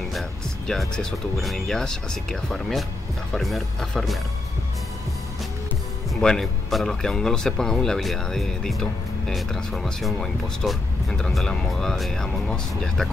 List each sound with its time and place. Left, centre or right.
0.1 s speech: centre
6.2 s speech: centre